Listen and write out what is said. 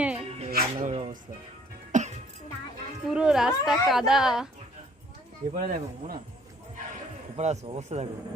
রান্নাঘরের অবস্থা, পুরো রাস্তা কাদা। এবারে দেখো মোনা, এবারে আসো, অবস্থা দেখো।